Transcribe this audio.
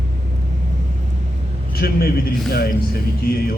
Чим ми відрізняємося від тієї